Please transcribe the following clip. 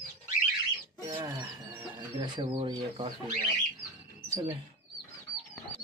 Aggressive हो रही है काफ़ी यार। चले।